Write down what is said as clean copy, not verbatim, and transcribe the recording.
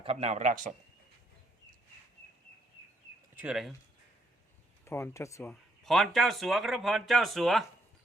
ครับนามรากสด ชื่ออะไรฮะ พรเจ้าสัว พรเจ้าสัวครับพรเจ้าสัว